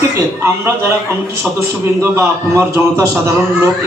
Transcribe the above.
থেকে আমরা যারা কমিটির সদস্যবৃন্দ বা আপনার জনতা সাধারণ লোক।